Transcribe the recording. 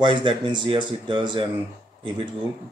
That means yes, it does, and if it